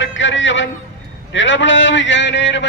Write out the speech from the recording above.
கரியவன் நிலவுலாவிய நீர்மை.